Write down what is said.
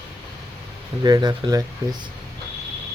Red apple এক piece.